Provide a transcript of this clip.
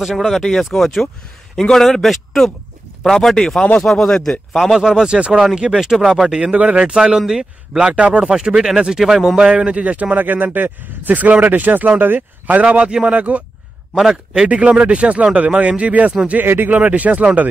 కూడా గట్టిగా చేసుకోవచ్చు. ఇంకోటి ఏంటంటే best property farm house purpose అయితే, farm house purpose చేసుకోవడానికి బెస్ట్ ప్రాపర్టీ. ఎందుకంటే రెడ్ సాయిల్ ఉంది, black top road first bit, NH 65 Mumbai highway నుంచి జస్ట్ మనకి ఏంటంటే 6 కిలోమీటర్ డిస్టెన్స్ లో ఉంటుంది. హైదరాబాద్కి మనకు 80 కిలోమీటర్ డిస్టెన్స్ లో ఉంటుంది. మన MGBS నుంచి 80 కిలోమీటర్ డిస్టెన్స్ లో ఉంటుంది.